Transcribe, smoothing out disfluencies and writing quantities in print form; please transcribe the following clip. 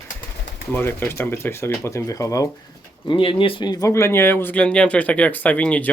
Może ktoś tam by coś sobie po tym wychował. Nie, w ogóle nie uwzględniałem czegoś takiego jak wstawienie.